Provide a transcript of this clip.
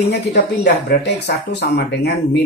Nya kita pindah, berarti X1 sama dengan min.